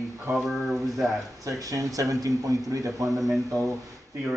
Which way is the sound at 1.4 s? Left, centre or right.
Right.